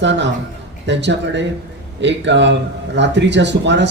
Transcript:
असताना त्यांच्याकडे एक रात्रीच्या सुमारास.